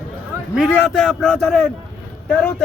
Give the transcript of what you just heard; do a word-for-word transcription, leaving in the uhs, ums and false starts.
মিডিয়াতে আপনারা জানেন তেরো।